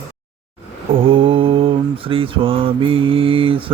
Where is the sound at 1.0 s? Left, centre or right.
Right.